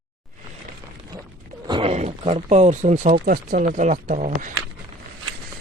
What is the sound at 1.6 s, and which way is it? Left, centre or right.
Speech, right.